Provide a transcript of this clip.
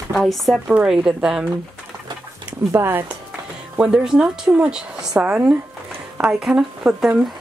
I separated them, but when there's not too much sun, I kind of put them